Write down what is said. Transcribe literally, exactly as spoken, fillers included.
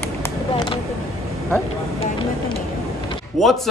तो बैग में तो नहीं, है? बैग में तो नहीं है। What's